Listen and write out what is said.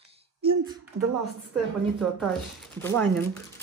And the last step, I need to attach the lining.